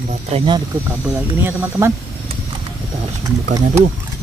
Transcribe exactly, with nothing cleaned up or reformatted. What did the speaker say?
Baterainya ke kabel lagi ini ya teman-teman. Kita harus membukanya dulu.